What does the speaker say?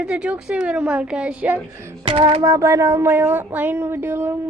De çok seviyorum arkadaşlar. Kanalıma abone olmayı unutmayın. Videolarımı.